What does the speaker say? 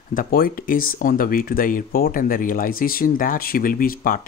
The poet is on the way to the airport and the realization that she will be parting.